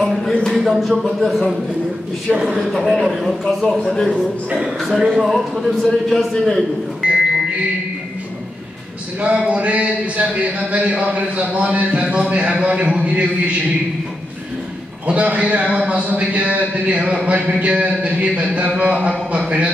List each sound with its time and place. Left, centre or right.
0.0 s a sound: centre
0.6 s a man's voice: centre
3.4 s a man's voice: centre
4.2 s a man's voice: right
4.7 s a man's voice: centre
5.8 s a man's voice: centre
9.2 s a man's voice: right
15.0 s a man's voice: right